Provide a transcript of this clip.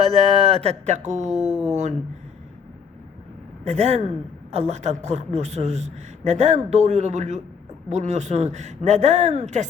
La tettekûn. Neden Allah'tan korkmuyorsunuz? Neden doğru yolu bulmuyorsunuz? Neden